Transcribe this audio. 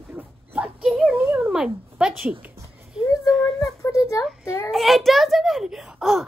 Fuck, get your knee out of my butt cheek. You're the one that put it up there. It doesn't matter. Oh,